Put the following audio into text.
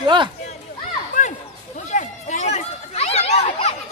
Wah.